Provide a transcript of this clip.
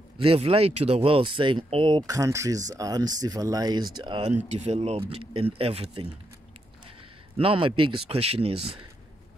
They have lied to the world saying all countries are uncivilized, undeveloped, and everything. Now my biggest question is,